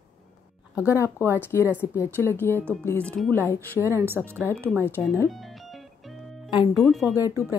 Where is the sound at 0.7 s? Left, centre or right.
Centre.